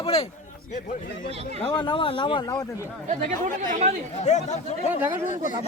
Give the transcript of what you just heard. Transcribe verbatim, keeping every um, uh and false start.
लावा लावा लावा लावा. ए, जागा सोडू नको.